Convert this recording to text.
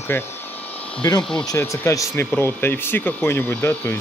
Берем, получается, качественный провод Type-C какой-нибудь, да, то есть.